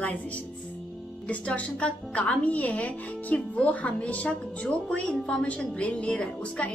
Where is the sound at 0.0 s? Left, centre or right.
Left.